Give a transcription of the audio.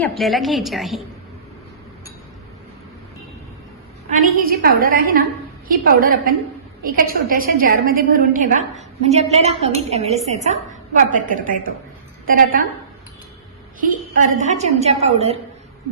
आपल्याला घ्यायची आहे. आणि ही जी पावडर आहे ना, ही पावडर आपण एका छोट्याशा जारमध्ये भरून ठेवा, म्हणजे आपल्याला हवी त्यावेळेस याचा वापर करता येतो. तर आता ही अर्धा चमचा पावडर.